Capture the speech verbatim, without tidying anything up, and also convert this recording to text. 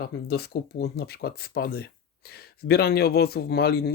Do skupu, na przykład spady. Zbieranie owoców, malin.